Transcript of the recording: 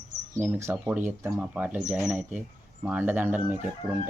మేము మీకు సపోర్ట్ చేస్తాం. మా పార్టీలోకి జాయిన్ అయితే మా అండదండలు మీకు ఎప్పుడు ఉంటాయి.